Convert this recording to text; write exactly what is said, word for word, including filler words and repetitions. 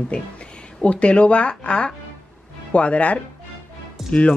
Usted lo va a cuadrar lo